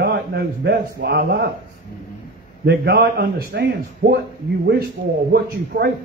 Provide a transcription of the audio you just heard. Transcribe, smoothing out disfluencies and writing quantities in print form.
God knows best for our lives. That God understands what you wish for, what you pray